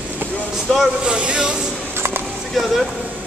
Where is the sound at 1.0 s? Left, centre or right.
Right.